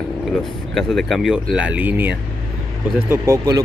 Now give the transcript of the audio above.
Los casas de cambio La Línea. Pues esto poco es lo